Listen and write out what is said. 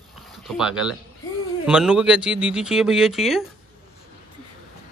तो पागल है। मन्नू को क्या चाहिए? दीदी चाहिए, भैया चाहिए?